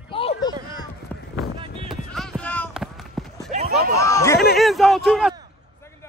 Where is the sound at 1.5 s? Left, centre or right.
Centre.